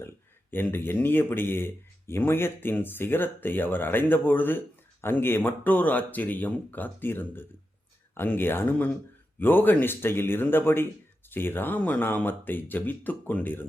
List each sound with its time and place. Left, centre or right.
0.5 s speech: left